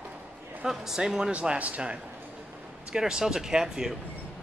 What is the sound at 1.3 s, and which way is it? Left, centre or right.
Speech, right.